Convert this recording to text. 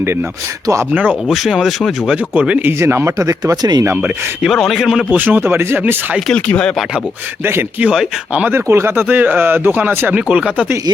নাম। তো আপনারা অবশ্যই আমাদের সঙ্গে যোগাযোগ করবেন এই যে নাম্বারটা দেখতে পাচ্ছেন এই নাম্বারে। এবার অনেকের মনে প্রশ্ন হতে পারে যে আপনি সাইকেল কিভাবে পাঠাবো। দেখেন কি হয়, আমাদের কলকাতাতে দোকান আছে, আপনি কলকাতাতে।